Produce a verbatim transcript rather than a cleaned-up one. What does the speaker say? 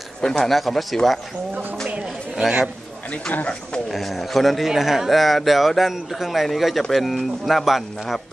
เป็นพาหนะของพระศิวะ นะครับ อันนี้คือ อ่าคนนั้นที่นะฮะอ่าเดี๋ยวด้านข้างในนี้ก็จะเป็นหน้าบันนะครับ